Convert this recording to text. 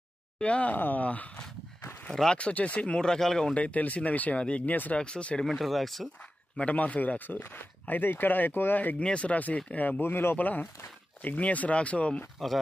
Racks వచ్చేసి మూడు రకాలుగా ఉంటాయి, తెలిసిన విషయం అది. Igneous rocks, sedimentary rocks, metamorphic rocks. అయితే ఇక్కడ ఎక్కువగా ఇగ్నియస్ రాక్స్, భూమి లోపల ఇగ్నియస్ రాక్స్ ఒక